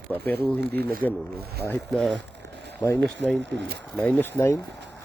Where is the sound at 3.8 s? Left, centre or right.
Centre.